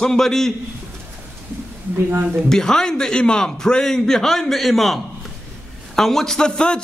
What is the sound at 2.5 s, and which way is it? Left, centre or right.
A man's voice, centre.